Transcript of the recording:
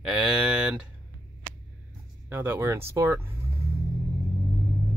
And now that we're in sport,